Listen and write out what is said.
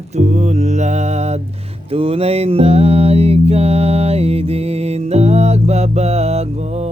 Tulad, tunay na ika'y di nagbabago.